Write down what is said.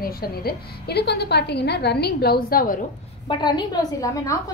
இது. இதுக்கு வந்து பார்த்தீங்கன்னா ரன்னிங் ப்ளவுஸ் தான் வரும். But running blouse இல்லாமல் நான்